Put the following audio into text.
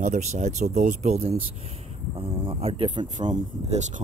Other side, so those buildings are different from this.